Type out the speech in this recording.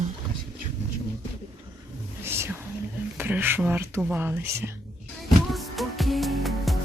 Все, пришвартувалися. Спокій.